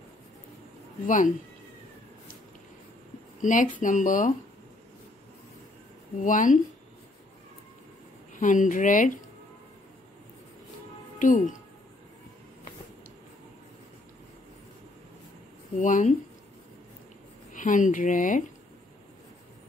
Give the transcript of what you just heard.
1. Next number 102. 100.